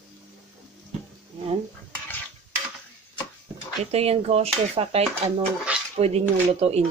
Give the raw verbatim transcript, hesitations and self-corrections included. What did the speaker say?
Ayan. Ito yung Go Chef, kahit ano pwede niyong lutuin.